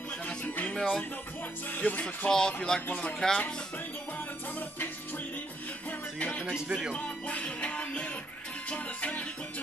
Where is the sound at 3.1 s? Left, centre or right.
Centre.